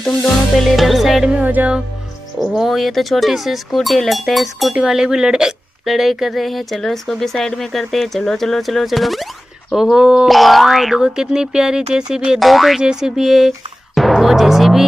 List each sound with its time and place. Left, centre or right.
0.7 s speech: centre
1.4 s music: right
2.5 s speech: centre
4.7 s speech: centre
9.9 s speech: centre
10.2 s speech: centre
12.4 s speech: centre
13.9 s timpani: centre